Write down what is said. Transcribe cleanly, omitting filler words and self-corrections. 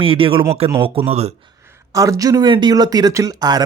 മീഡിയകളുമൊക്കെ നോക്കുന്നത്. അർജുനു വേണ്ടിയുള്ള തിരച്ചിൽ.